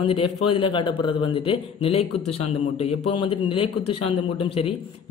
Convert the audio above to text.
வந்துட்டு எஃப் பகுதியில் காட்டப்படுறது வந்துட்டு நிலைக்குத்து சாந்து மூட்டு. எப்பவும் வந்துட்டு நிலைக்குத்து சாந்து மூட்டும் சரி,